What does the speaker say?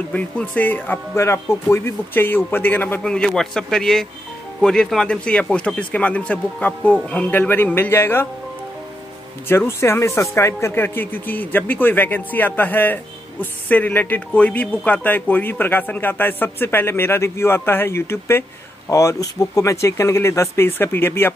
बिल्कुल से अगर आपको कोई भी बुक चाहिए ऊपर दिए गए नंबर पर मुझे व्हाट्सअप करिए, कोरियर के माध्यम से या पोस्ट ऑफिस के माध्यम से बुक आपको होम डिलीवरी मिल जाएगा। जरूर से हमें सब्सक्राइब करके रखिए, क्योंकि जब भी कोई वैकेंसी आता है उससे रिलेटेड कोई भी बुक आता है, कोई भी प्रकाशन का आता है, सबसे पहले मेरा रिव्यू आता है यूट्यूब पे। और उस बुक को मैं चेक करने के लिए 10 पेज का PDF भी आपको।